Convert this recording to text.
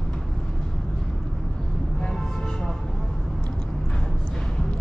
Ganz